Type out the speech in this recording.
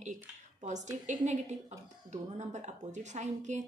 एक पॉजिटिव एक नेगेटिव। अब दोनों number opposite sign के हैं।